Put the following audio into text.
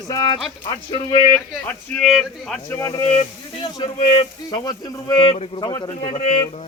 7, 800 रुपये, 801, 800 मांडरे, 300 रुपये, 3.25 रुपये, 3.25 मांडरे.